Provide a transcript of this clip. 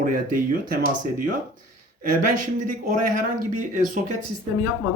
Oraya değiyor, temas ediyor. Ben şimdilik oraya herhangi bir soket sistemi yapmadım.